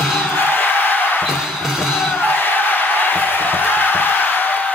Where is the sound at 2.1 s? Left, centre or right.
Left.